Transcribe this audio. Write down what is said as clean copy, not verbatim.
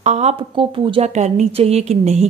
आपको पूजा करनी चाहिए कि नहीं।